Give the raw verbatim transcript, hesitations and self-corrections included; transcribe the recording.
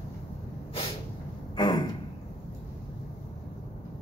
(no speech)